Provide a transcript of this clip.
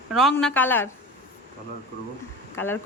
রং না colour? Colour করবো। Colour.